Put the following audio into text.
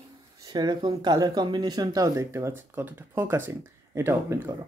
সেরকম কালার কম্বিনেশনটাও দেখতে পাচ্ছেন কতটা ফোকাসিং। এটা ওপেন করো।